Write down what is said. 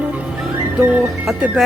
До АТБ.